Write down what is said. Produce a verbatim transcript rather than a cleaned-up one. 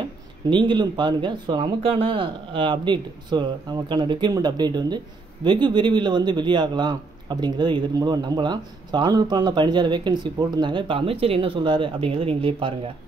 நீங்களும் பாருங்கள். ஸோ நமக்கான அப்டேட், ஸோ நமக்கான ரெக்ரூட்மெண்ட் அப்டேட் வந்து வெகு விரைவில் வந்து வெளியாகலாம் அப்படிங்கிறத இதன் மூலம் நம்பலாம். ஸோ ஆனுவல் பிளானில் பதினஞ்சாயிரம் வேகன்சி போட்டிருந்தாங்க. இப்போ அமைச்சர் என்ன சொல்கிறாரு அப்படிங்கிறத நீங்களே பாருங்கள்.